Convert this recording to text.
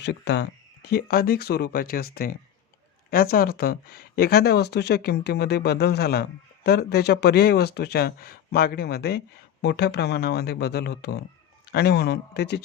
लवचिकता ही अधिक स्वरूपाची असते. याचा अर्थ एखाद्या वस्तूच्या किमतीमध्ये बदल झाला तर त्याच्या पर्यायी वस्तूच्या मागणीमध्ये मोठ्या प्रमाणामध्ये बदल होतो आणि म्हणून त्याची.